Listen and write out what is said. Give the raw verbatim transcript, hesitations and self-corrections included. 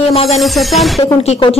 নিয়ে মজা নিচ্ছে। ফ্রেন্ডস, দেখুন কি কঠিন।